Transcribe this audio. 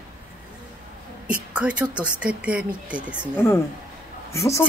一回ちょっと捨ててみてですね。うん。